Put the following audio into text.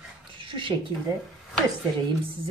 Şu şekilde göstereyim size.